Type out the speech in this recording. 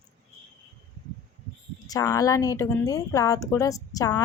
చాలా నీట్గా ఉంది. క్లాత్ కూడా చాలా.